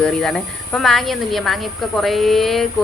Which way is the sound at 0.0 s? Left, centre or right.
Centre.